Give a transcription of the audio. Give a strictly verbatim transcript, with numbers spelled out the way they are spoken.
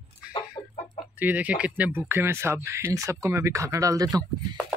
तो ये देखिए कितने भूखे में सब, इन सबको मैं अभी खाना डाल देता हूँ।